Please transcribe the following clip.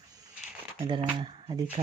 ಅದರ ಅಧಿಕಾರ.